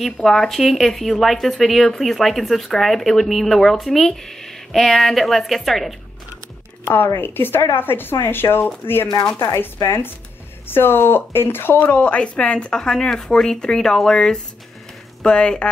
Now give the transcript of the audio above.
Keep watching. If you like this video, please like and subscribe. It would mean the world to me. And let's get started. All right, to start off, I just want to show the amount that I spent. So in total, I spent $143, but